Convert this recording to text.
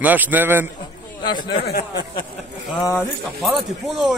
Naš Neven. Naš Neven. Ništa, hvala ti puno.